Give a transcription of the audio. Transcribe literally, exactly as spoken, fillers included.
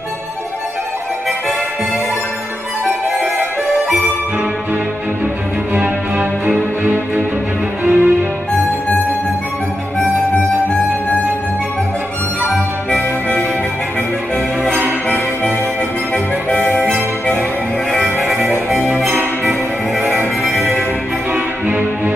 (no speech)